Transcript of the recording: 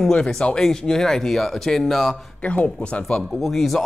10,6 inch như thế này thì ở trên cái hộp của sản phẩm cũng có ghi rõ.